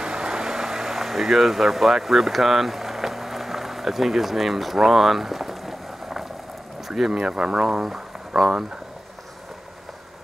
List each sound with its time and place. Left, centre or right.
0.0 s vehicle: centre
6.9 s speech: centre